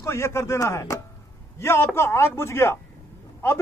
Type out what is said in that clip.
को ये कर देना है। ये आपका आग बुझ गया। अब।